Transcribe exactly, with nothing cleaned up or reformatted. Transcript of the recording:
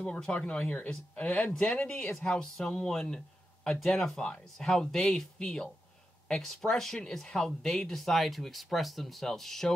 What we're talking about here is identity is how someone identifies, how they feel. Expression is how they decide to express themselves, show.